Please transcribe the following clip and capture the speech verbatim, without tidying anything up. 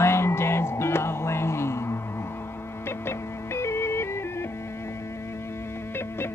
Wind is blowing.